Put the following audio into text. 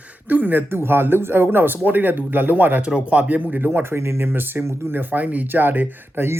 သူ့အနေနဲ့သူဟာလုံးခုနက sporting နဲ့သူလုံးဝဒါကျွန်တော်ခွာပြဲမှုတွေလုံးဝ training နေမစင်မှုသူနဲ့ fine နေကြတယ်ဒါ။